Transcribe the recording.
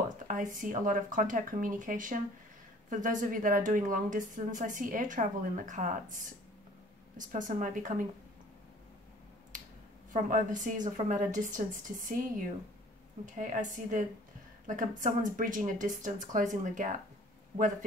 I see a lot of contact communication. For those of you that are doing long distance, I see air travel in the cards. This person might be coming from overseas or from at a distance to see you. Okay, I see that like someone's bridging a distance, closing the gap, whether